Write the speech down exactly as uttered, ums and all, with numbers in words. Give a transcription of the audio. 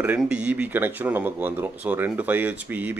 ரெண்டு இபி கனெக்ஷனும் நமக்கு வந்துடும். ஸோ ரெண்டு five HP EB.